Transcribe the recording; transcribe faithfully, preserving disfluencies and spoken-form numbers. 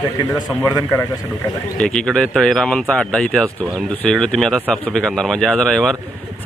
त्या किल्ल्याचं संवर्धन करायचं असं डोक्यात आहे. एकीकडे तळीरामांचा अड्डा इथे असतो आणि दुसरीकडे तुम्ही आता साफसफाई करणार, म्हणजे आज रविवार.